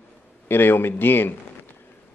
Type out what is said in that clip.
إلى يوم الدين.